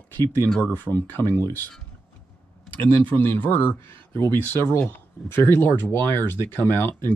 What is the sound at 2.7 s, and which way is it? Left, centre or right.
Speech, left.